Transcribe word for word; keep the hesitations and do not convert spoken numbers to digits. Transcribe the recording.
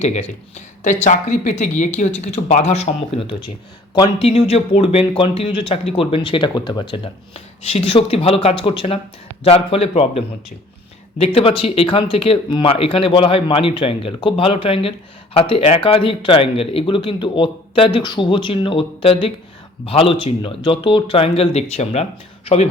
গেছে। তাই চাকরি পেতে গিয়ে কী হচ্ছে, কিছু বাধার সম্মুখীন হতে হচ্ছে। কন্টিনিউ যে পড়বেন, কন্টিনিউ যে চাকরি করবেন, সেটা করতে পারছেন না। স্মৃতিশক্তি ভালো কাজ করছে না, যার ফলে প্রবলেম হচ্ছে। দেখতে পাচ্ছি এখান থেকে এখানে বলা হয় মানি ট্রায়াঙ্গেল, খুব ভালো ট্রায়াঙ্গেল, হাতে একাধিক ট্রায়াঙ্গেল, এগুলো কিন্তু অত্যাধিক শুভ চিহ্ন, অত্যাধিক ভালো চিহ্ন। যত ট্রায়াঙ্গেল দেখছি আমরা সবই।